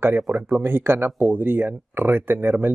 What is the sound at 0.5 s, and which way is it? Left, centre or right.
Speech, right.